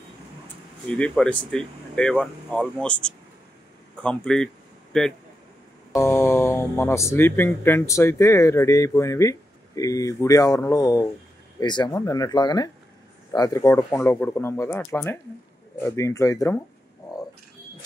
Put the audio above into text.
ఇది పరిస్థితి. Day 1 almost completed. మన స్లీపింగ్ టెంట్స్ అయితే రెడీ అయిపోయినవి. ఈ గుడి ఆవరణలో వేసాము నిన్నట్లాగానే. రాత్రి కోటప్పకొండలో పడుకున్నాం కదా, అట్లానే దీంట్లో ఇద్దరము.